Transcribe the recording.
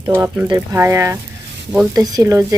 তো আপনাদের ভাইয়া বলতেছিল যে।